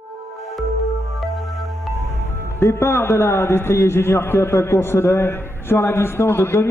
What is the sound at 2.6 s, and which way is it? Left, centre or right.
A man's voice, left.